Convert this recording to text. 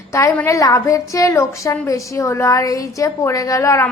তাই মানে লাভের চেয়ে লোকসান বেশি হলো। আর এই যে পড়ে গেল। আর।